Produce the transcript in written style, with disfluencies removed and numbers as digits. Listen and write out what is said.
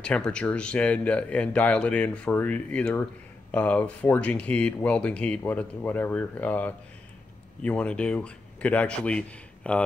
Temperatures and dial it in for either forging heat, welding heat, whatever you want to do. Could actually